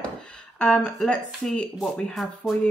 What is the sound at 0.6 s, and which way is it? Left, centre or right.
Speech, centre.